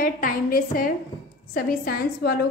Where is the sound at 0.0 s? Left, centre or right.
Left.